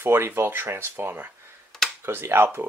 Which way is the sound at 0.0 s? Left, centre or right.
Right.